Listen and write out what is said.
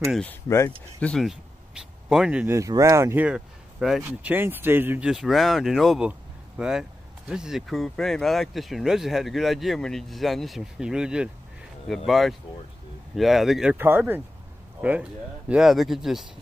One is, right? This one's pointed and it's round here, right? The chainstays are just round and oval, right? This is a cool frame. I like this one. Reza had a good idea when he designed this one. He really did. The bars. Forks, dude. Yeah, they're carbon, right? Yeah. Yeah, look at this.